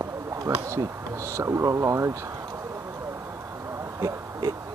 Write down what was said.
Let's see, solar light.